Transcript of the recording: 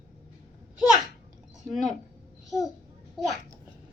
No.